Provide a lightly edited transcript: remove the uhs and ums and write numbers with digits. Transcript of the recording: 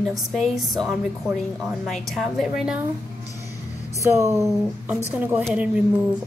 Enough space, so I'm recording on my tablet right now. So I'm just gonna go ahead and remove